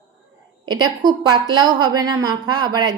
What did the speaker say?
এটা খুব পাতলাও হবে না মাখা, আবার।